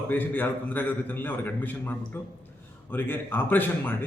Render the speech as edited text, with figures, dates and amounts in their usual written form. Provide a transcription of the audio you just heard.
Patient ಯಾರು ತೊಂದರೆ ಆಗದ ರೀತಿಯಲ್ಲಿ ಅವ್ರಿಗೆ ಅಡ್ಮಿಷನ್ ಮಾಡಿಬಿಟ್ಟು ಅವರಿಗೆ ಆಪರೇಷನ್ ಮಾಡಿ.